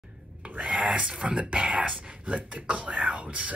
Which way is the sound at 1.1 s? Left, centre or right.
Right.